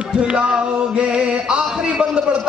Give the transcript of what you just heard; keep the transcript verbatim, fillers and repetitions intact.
लाओगे। आखिरी बंद पड़ता।